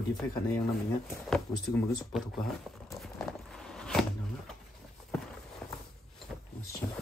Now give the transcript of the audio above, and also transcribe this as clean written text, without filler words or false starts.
Modify ka·na iangna am·enga. Bostu gimikan sokbatokaha.